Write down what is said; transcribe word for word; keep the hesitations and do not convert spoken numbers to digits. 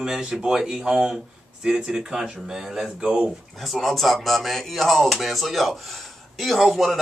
Man, it's your boy E Home, city to the country, man. Let's go. That's what I'm talking about, man. E Holmes, man. So, yo, E Holmes one of the